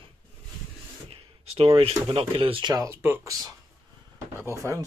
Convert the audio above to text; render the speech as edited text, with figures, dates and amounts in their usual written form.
Storage for binoculars, charts, books, mobile phones.